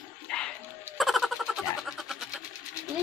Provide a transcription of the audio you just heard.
Yan.